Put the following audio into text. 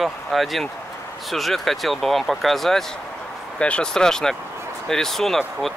Один сюжет хотел бы вам показать. Конечно, страшный рисунок. Вот.